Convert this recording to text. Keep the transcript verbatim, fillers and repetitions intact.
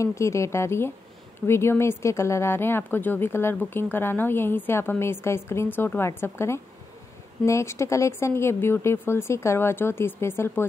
इनकी रेट आ रही है। वीडियो में इसके कलर आ रहे हैं, आपको जो भी कलर बुकिंग कराना हो यहीं से आप हमें इसका स्क्रीनशॉट व्हाट्सअप करें। नेक्स्ट कलेक्शन ये ब्यूटीफुल सी करवा चौथ स्पेशल।